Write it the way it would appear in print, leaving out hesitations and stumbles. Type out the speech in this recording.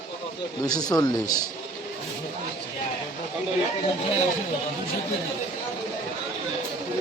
240।